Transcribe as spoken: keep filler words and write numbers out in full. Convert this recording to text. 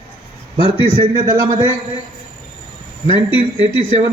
भारतीय सैन्य दलामध्ये नाईन्टीन एटी सेवन.